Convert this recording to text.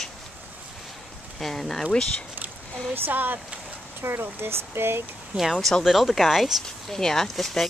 And I wish. And we saw a turtle this big. Yeah, we saw little the guy. This big. Yeah, this big.